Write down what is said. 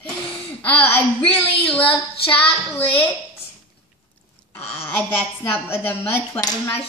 Oh, I really love chocolate. That's not that much. Why don't I